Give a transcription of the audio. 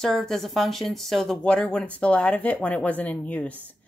Served as a function so the water wouldn't spill out of it when it wasn't in use.